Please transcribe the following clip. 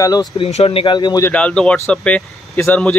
निकालो, स्क्रीनशॉट निकाल के मुझे डाल दो व्हाट्सअप पे कि सर मुझे।